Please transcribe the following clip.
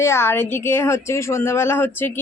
আর এদিকে হচ্ছে কি সন্ধ্যাবেলা হচ্ছে কি।